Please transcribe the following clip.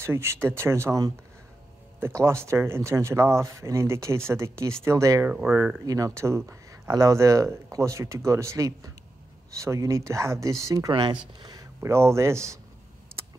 Switch that turns on the cluster and turns it off and indicates that the key is still there, or to allow the cluster to go to sleep. So you need to have this synchronized with all this.